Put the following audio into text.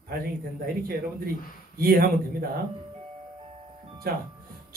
발생이 된다. 이렇게 여러분들이 이해하면 됩니다. 자,